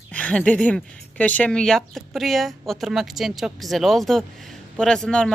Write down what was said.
Dediğim köşemi yaptık buraya. Oturmak için çok güzel oldu. Burası normal.